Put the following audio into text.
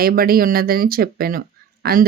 రాయబడియున్నదని చెప్పెను.